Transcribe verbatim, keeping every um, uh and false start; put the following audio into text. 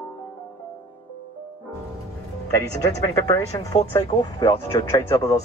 Ladies and gentlemen, in preparation for takeoff, we ask that your tray tables are